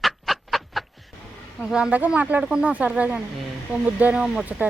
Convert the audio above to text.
అందాక మాట్లాడుకుందాం సరదాగానే, ఓ ముద్దని ఓ ముచ్చట.